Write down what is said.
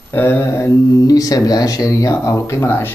النسب العشرية أو القيمة العشرية.